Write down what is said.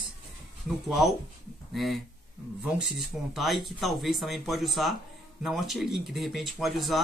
No qual, né, vão se despontar e que talvez também pode usar, não a Chainlink, de repente pode usar.